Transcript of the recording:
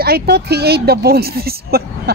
I thought he ate the bones this one.